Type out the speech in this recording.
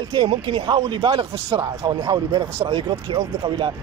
ممكن يحاول يبالغ في السرعة، سواء يحاول يبالغ في السرعة يقرطك يعضك أو إلى.